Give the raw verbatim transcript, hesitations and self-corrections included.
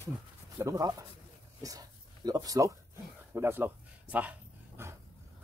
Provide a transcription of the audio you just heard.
Là đúng khó. Go up slow, go down slow. It's hard.